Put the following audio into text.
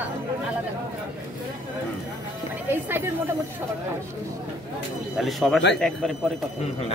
আলাদা, মানে এই সাইডের মোটামুটি সবার খাওয়া শেষ। তাহলে সবার সাথে একবারে পরে কথা।